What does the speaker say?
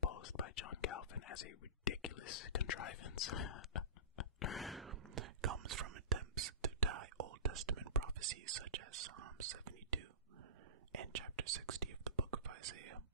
Posed by John Calvin as a ridiculous contrivance, comes from attempts to tie Old Testament prophecies such as Psalm 72 and chapter 60 of the book of Isaiah.